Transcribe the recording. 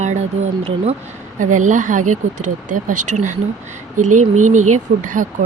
ಆಡೋದು ಅಂದ್ರೂ ಅದೆಲ್ಲ ಹಾಗೆ ಕೂತಿರುತ್ತೆ. ಫಸ್ಟು ನಾನು ಇಲ್ಲಿ ಮೀನಿಗೆ ಫುಡ್.